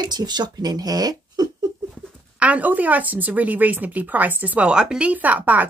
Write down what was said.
Plenty of shopping in here. And all the items are really reasonably priced as well. I believe that bag